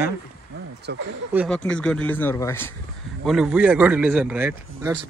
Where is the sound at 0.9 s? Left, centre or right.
Right.